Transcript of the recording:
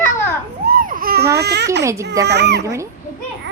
তুমি আমাকে কি ম্যাজিক দেখাবে দিদিমণি?